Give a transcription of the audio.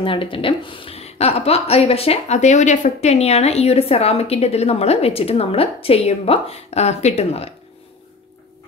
കണ്ടിട്ടുണ്ട്. അപ്പോൾ പക്ഷേ അതേ ഒരു എഫക്റ്റ് തന്നെയാണ് ഈ ഒരു സെറാമിക്കിന്റെ ഇതിൽ നമ്മൾ വെച്ചിട്ട് നമ്മൾ ചെയ്യുമ്പോൾ കിട്ടുന്നത്.